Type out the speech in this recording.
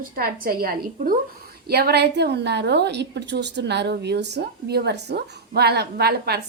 Start చేయాలి. ఇప్పుడు ఎవరైతే ఉన్నారో, ఇప్పుడు చూస్తున్నారో వ్యూవర్స్, వాళ్ళ వాళ్ళ.